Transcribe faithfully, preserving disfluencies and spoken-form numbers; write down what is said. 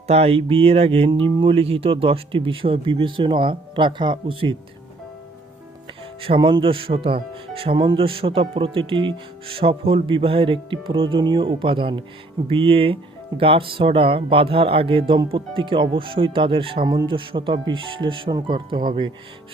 তাই বিয়ের আগে নিম্নলিখিত দশটি বিষয় বিবেচনা রাখা উচিত। সামঞ্জস্যতা। সামঞ্জস্যতা প্রতিটি সফল বিবাহের একটি প্রয়োজনীয় উপাদান। বিয়ে গাঁটছড়া বাঁধার আগে দম্পতিকে অবশ্যই তাদের সামঞ্জস্যতা বিশ্লেষণ করতে হবে।